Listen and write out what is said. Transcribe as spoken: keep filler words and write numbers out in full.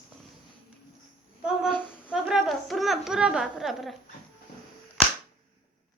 Bax, bax, bax, bura bax, bura, bura bax, bura, bura.